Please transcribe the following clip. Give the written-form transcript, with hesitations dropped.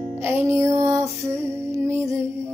And you offered me the